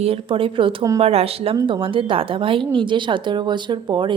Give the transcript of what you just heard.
বিয়ের পরে প্রথমবার আসলাম। তোমাদের দাদাভাই নিজে 17 বছর পর।